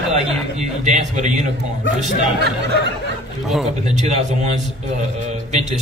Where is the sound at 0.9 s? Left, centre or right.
Right.